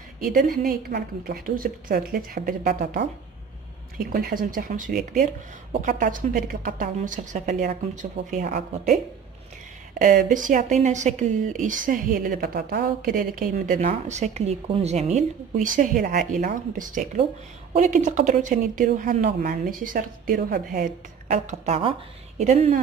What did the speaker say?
إذا هنا كما راكم تلاحظوا جبت 3 حبات بطاطا يكون الحجم تاعهم شوية كبير، وقطعتهم بهذيك القطعة المشرشفه اللي راكم تشوفوا فيها à côté، باش يعطينا شكل يشهي للبطاطا، وكذلك يمدنا شكل يكون جميل ويشهي العائلة باش تاكلوا. ولكن تقدروا تاني ديروها normal، ماشي شرط ديروها بهاد القطاعه. إذا.